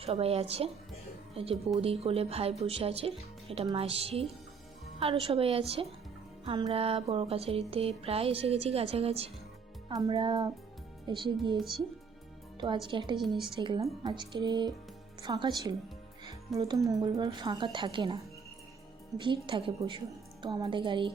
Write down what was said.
সবাই আছে। ওই যে বৌদির কোলে ভাই বসে আছে, এটা মাসি, আরও সবাই আছে। আমরা বড় কাছারিতে প্রায় এসে গেছি, কাছাকাছি আমরা এসে গিয়েছি। তো আজকে একটা জিনিস দেখলাম, আজকে ফাঁকা ছিল, মূলত মঙ্গলবার ফাঁকা থাকে না, ভিড় থাকে প্রচুর। তো আমাদের গাড়ি।